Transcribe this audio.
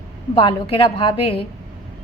বালকেরা ভাবে।